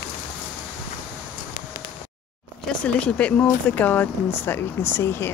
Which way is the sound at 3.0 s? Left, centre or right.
Centre.